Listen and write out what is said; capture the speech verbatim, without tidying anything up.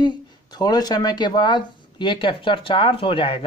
थोड़े समय के बाद ये कैपेसिटर चार्ज हो जाएगा।